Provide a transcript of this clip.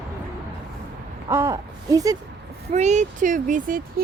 Is it free to visit?